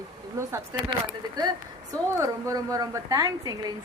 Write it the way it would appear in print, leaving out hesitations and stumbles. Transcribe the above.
இவ்வளோ சப்ஸ்கிரைபர் வந்ததுக்கு. ஸோ ரொம்ப ரொம்ப ரொம்ப thanks. எங்களை.